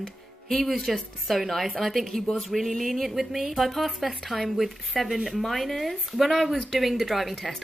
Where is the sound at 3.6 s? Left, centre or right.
Centre.